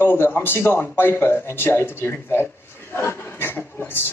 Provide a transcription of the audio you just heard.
Told her I'm single on paper, and she hated hearing that. That's